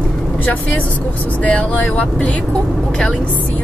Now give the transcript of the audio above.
Já fiz os cursos dela, eu aplico o que ela ensina.